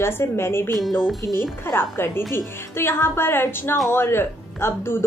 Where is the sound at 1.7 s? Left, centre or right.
Left.